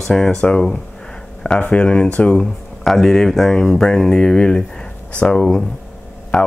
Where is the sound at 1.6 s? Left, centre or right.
Left.